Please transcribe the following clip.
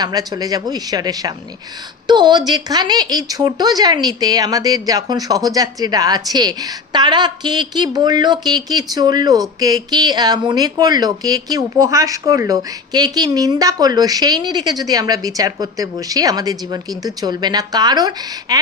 আমরা চলে যাব ঈশ্বরের সামনে। তো যেখানে এই ছোট জার্নিতে আমাদের যখন সহযাত্রীরা আছে, তারা কে কি বলল, কে কি চললো, কে কি মনে করলো, কে কি উপহাস করলো, কে কি নিন্দা করলো, সেই নিরিখে যদি আমরা বিচার করতে বসি, আমাদের জীবন কিন্তু চলবে না। কারণ